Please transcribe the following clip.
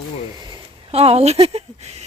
А, але.